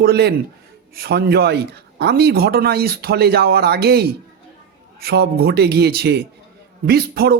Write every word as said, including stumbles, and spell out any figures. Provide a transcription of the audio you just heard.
করলেন সঞ্জয়, আমি ঘটনাস্থলে যাওয়ার আগেই সব ঘটে গিয়েছে। বিস্ফোরক।